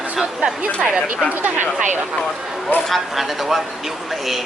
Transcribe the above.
ชุดแบบที่ใส่แบบนี้เป็นชุดทหารไทยเหรอคะ โอ้ครับทหารแต่ว่าบิ้วขึ้นมาเอง